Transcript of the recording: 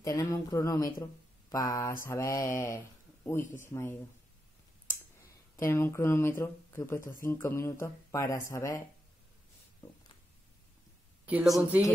Tenemos un cronómetro para saber... Uy, que se me ha ido. Tenemos un cronómetro que he puesto 5 minutos para saber quién lo consigue.